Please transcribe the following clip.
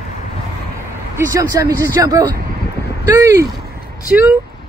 Just jump, Sammy. Just jump, bro. 3, 2.